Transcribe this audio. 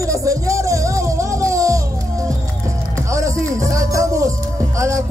Señores, vamos, vamos. Ahora sí, saltamos a la